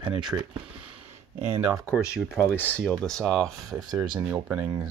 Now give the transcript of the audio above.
Penetrate. And of course you would probably seal this off if there's any openings.